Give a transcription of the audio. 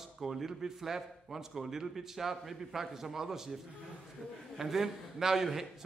Go a little bit flat, once go a little bit sharp, maybe practice some other shift. And then now you.